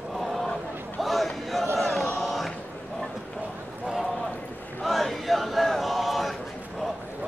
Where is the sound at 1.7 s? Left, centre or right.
Centre.